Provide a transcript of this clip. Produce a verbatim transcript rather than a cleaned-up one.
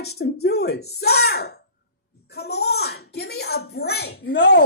Watched him do it. Sir! Come on! Give me a break! No!